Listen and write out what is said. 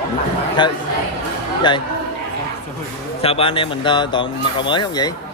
Sao vậy? Sao ba anh em mình toàn mặc đồ mới không vậy?